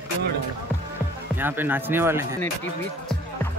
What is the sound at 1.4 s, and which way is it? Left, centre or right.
Speech, centre.